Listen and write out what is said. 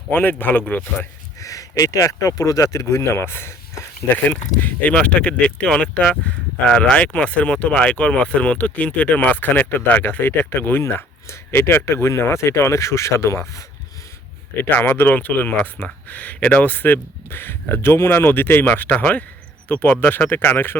অনেক ভালো গ্রোথ হয়। এটা একটা প্রজাতির গুইন্না মাছ। দেখেন এই মাছটাকে দেখতে অনেকটা রায়েক মাছের মতো বা আয়কর মাছের মতো, কিন্তু এটার মাঝখানে একটা দাগ আছে। এটা একটা গুইন্না, এটা একটা গুইন্না মাছ। এটা অনেক সুস্বাদু মাছ। এটা আমাদের অঞ্চলের মাছ না, এটা হচ্ছে যমুনা নদীতে এই মাছটা হয়। তো পদ্মার সাথে কানেকশন।